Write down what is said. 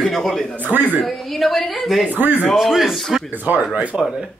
Can you hold it? Squeeze it. You know what it is? Squeeze it. No. Squeeze. It's hard, right? It's hard, eh?